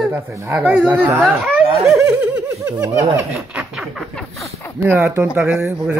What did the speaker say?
Ay, ¿dónde está? No te muevas. Mira la tonta que... Porque se